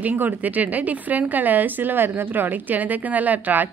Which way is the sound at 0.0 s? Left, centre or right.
Right.